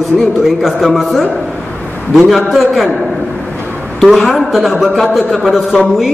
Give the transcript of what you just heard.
Sini untuk ringkaskan masa, dinyatakan Tuhan telah berkata kepada Samuel.